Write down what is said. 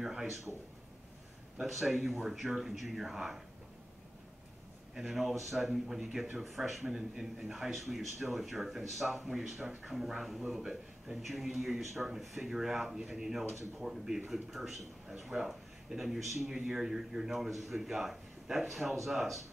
High school. Let's say you were a jerk in junior high. And then all of a sudden, when you get to a freshman in high school, you're still a jerk. Then sophomore, you start to come around a little bit. Then junior year, you're starting to figure it out, and you know it's important to be a good person as well. And then your senior year, you're known as a good guy. That tells us.